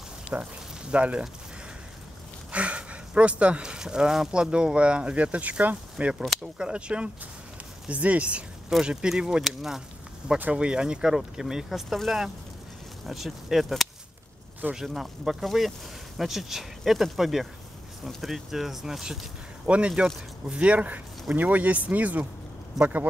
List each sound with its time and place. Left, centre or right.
0.3 s speech: right
2.5 s speech: right; by 9.8 s centre
10.5 s speech: centre
19.6 s speech: right